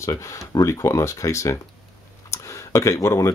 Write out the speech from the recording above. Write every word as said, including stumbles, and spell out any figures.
So really quite a nice case here. Okay, what I want to